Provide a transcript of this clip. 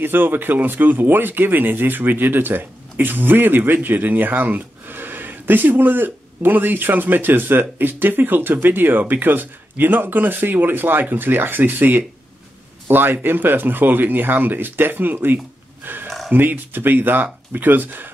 It's overkill on screws, but what it's giving is this rigidity. It's really rigid in your hand. This is one of these transmitters that is difficult to video because you're not going to see what it's like until you actually see it live in person, hold it in your hand. It's definitely needs to be that, because